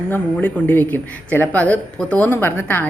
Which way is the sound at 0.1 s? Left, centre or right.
Left.